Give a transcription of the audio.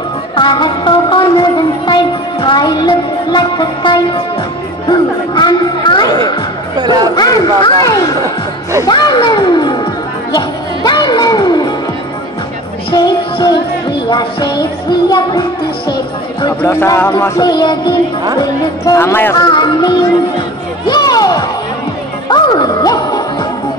I have four corners and sides. I look like a kite. Who am I? Who am I? Diamond! Yes, diamond! Shapes, shapes, we are shapes, we are pretty shapes. Would you like to play a game? Will you tell us our names? Yes! Oh, yes!